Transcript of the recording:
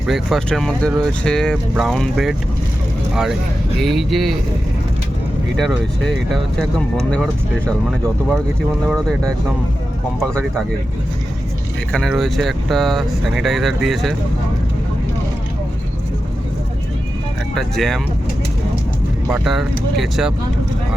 ব্রেকফাস্টের মধ্যে রয়েছে ব্রাউন ব্রেড, আর এই যে এটা রয়েছে এটা হচ্ছে একদম বন্দে ভারত স্পেশাল, মানে যতবার গেছি বন্দে ভারতে এটা একদম কম্পালসারি থাকে। এখানে রয়েছে একটা স্যানিটাইজার দিয়েছে, একটা jam, butter, ketchup.